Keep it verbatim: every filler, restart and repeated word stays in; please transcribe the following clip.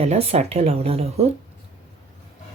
याला साठ्या लावणार आहोत.